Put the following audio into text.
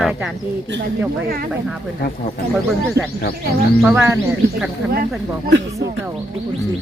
อาจารย์ที่เจ้าไปหาเพิ่น ครับครับ คอยเบิ่งคือกัน ครับ เพราะว่าเนี่ยคันแม่นเพิ่นบอกว่ามี49อยู่พุ่น